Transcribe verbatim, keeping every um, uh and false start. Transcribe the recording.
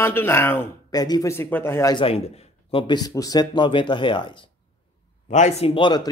Não. Perdi foi cinquenta reais ainda. Comprei por cento e noventa reais. Vai-se embora.